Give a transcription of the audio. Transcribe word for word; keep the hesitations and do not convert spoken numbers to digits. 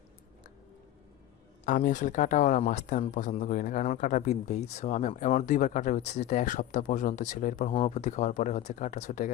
আমি আসলে কাঁটাওয়ালা মাছ তেমন পছন্দ করি না, কারণ আমার কাঁটা বিঁধবেই। সো আমি আমার দুইবার কাঁটা বিঁধছে, যেটা এক সপ্তাহ পর্যন্ত ছিল। এরপর হোমিওপ্যাথি খাওয়ার পরে হচ্ছে কাঁটা ছুটে গেছে।